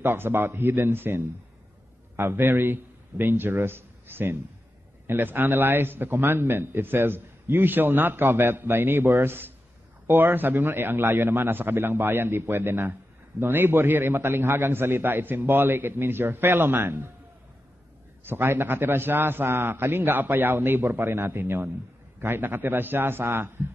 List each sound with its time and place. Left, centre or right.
0.0 s a man's voice: right
18.2 s a man's voice: right